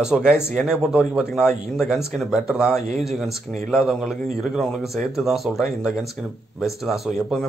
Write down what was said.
So guys, என்னை பொறுத்த வரைக்கும் பார்த்தீங்கன்னா இந்த gun skin better தான். AUG gun skin இல்லாதவங்களுக்கு இருக்கிறவங்களுக்கும் சேர்த்து தான் சொல்கிறேன், இந்த gun skin best தான். ஸோ எப்போதுமே.